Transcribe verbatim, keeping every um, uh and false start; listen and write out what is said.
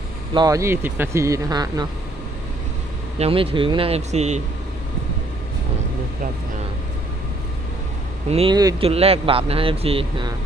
รอ ยี่สิบ นาทีนะฮะเนาะ ยังไม่ถึงนะ FC อ่านะครับอ่า ตรงนี้คือจุดแลกบัตรนะฮะ FC อ่า